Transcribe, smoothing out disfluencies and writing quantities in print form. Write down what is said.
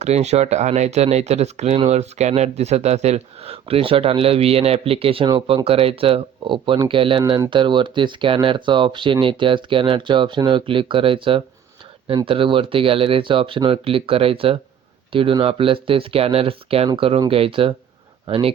Screenshot आणायचं, नाहीतर स्क्रीनवर स्कॅनर दिसत असेल. स्क्रीनशॉट आणलं, VN application open करायचं. ओपन केल्यानंतर वरती स्कॅनरचं ऑप्शन आहे, त्या स्कॅनरच्या ऑप्शनवर क्लिक करायचं. नंतर वरती गॅलरीच्या ऑप्शनवर क्लिक करायचं. तिथून आपलंच ते स्कॅनर स्कॅन करून घ्यायचं आणि.